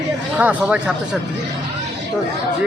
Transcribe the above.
হ্যাঁ, সবাই ছাত্রছাত্রী। তো যে